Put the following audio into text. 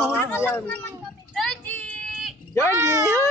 Yan. Georgie! Georgie!